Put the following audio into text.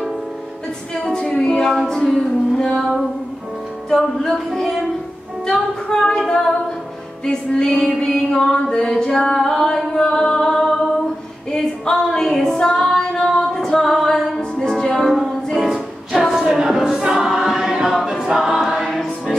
But still too young to know. Don't look at him, don't cry though. This leaving on the gyro is only a sign of the times, Miss Jones. It's just another sign of the times, Miss.